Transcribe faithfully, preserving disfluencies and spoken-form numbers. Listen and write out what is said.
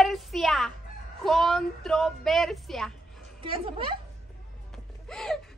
Controversia. Controversia. ¿Qué se fue?